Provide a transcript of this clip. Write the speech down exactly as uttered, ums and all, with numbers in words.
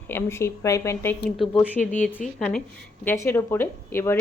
আমি সেই ফ্রাই প্যানটাই কিন্তু বসিয়ে দিয়েছি এখানে গ্যাসের ওপরে। এবারে।